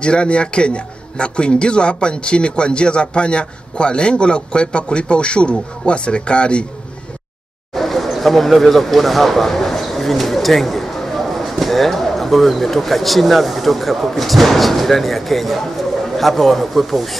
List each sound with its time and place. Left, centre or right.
0.0 s a man's voice: left
7.7 s speech: centre